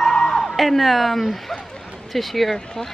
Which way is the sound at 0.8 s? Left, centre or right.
Centre.